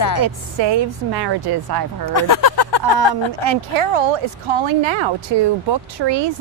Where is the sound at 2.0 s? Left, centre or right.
Left.